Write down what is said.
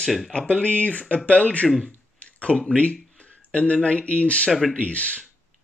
I believe a Belgian company in the 1970s.